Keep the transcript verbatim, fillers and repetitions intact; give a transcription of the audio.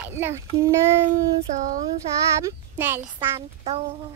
แล้วหนึ่งสองสามได้สามโต